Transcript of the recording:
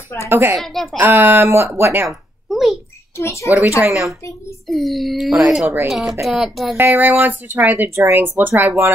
Okay. What now? What are we trying now? When I told Ray he could pick. Okay, Ray wants to try the drinks. We'll try one.